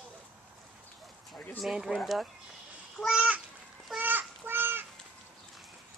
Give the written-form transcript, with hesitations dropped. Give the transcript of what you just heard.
I guess they quack. Mandarin duck. Quack, quack, quack.